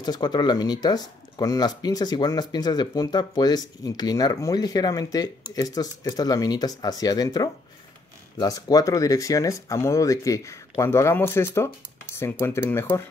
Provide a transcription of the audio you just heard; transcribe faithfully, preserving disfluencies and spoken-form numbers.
Estas cuatro laminitas, con unas pinzas, igual unas pinzas de punta, puedes inclinar muy ligeramente estos, estas laminitas hacia adentro, las cuatro direcciones, a modo de que cuando hagamos esto se encuentren mejor.